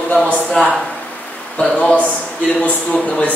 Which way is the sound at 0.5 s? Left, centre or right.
Centre.